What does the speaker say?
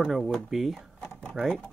Would be, right?